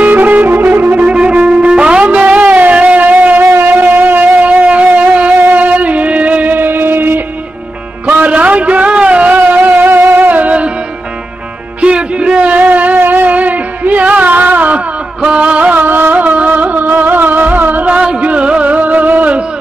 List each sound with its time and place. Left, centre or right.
0.0 s music: right
1.1 s music: right
2.1 s a sound: right
3.5 s music: right
4.5 s wind instrument: right
5.1 s music: right
8.2 s a sound: right
11.8 s a sound: right
15.2 s music: right
15.7 s music: right